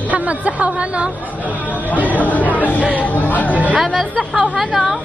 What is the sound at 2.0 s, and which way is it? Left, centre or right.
Speech, left.